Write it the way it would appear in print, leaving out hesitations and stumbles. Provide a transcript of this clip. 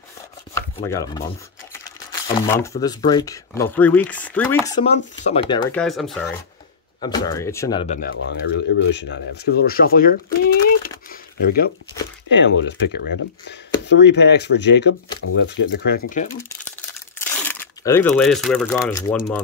Oh my God, a month. A month for this break? No, 3 weeks. 3 weeks, a month? Something like that, right, guys? I'm sorry. I'm sorry. It should not have been that long. It really should not have. Let's give it a little shuffle here. There we go. And we'll just pick it random. 3 packs for Jacob. Let's get into cracking, Captain. I think the latest we've ever gone is 1 month.